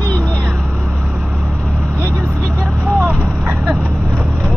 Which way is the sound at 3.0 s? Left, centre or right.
Right.